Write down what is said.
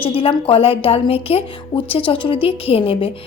দিলাম কলাইয়ের ডাল মেখে উচ্ছে চচড়ি দিয়ে খেয়ে নেবে।